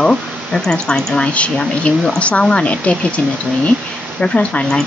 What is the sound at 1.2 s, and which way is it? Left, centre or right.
Speech, left.